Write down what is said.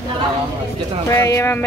Pues ahí llevan.